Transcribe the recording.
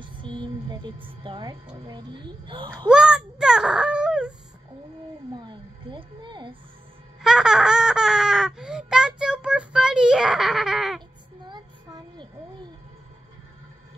Seen that it's dark already? What the house? Oh my goodness. That's super funny. It's not funny. Uy.